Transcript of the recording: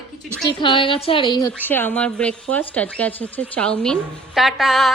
মিষ্টি খাওয়া গেছে। আর এই হচ্ছে আমার ব্রেকফাস্ট, আজকে আছে হচ্ছে চাউমিন। টাটা।